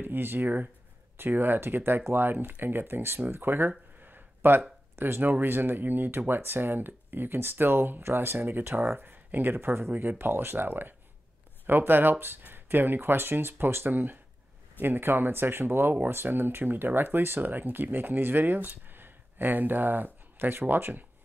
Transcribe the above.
Easier to get that glide and get things smooth quicker. But there's no reason that you need to wet sand. You can still dry sand a guitar and get a perfectly good polish that way. I hope that helps. If you have any questions, post them in the comment section below or send them to me directly so that I can keep making these videos. And thanks for watching.